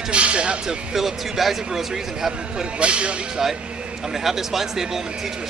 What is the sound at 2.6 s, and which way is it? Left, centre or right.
Speech, right.